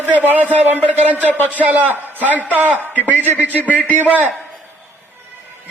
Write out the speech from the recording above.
बाळासाहेब आंबेडकरांच्या पक्षाला सांगता की बीजेपीची बी टीम आहे.